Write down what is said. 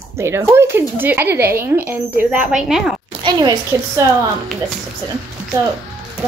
Later. Or we could do editing and do that right now. Anyways, kids, so this is upside down. So.